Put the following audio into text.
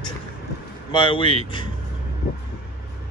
My week.